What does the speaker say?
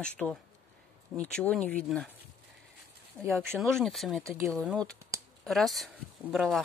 Что ничего не видно. Я вообще ножницами это делаю. Ну вот раз убрала.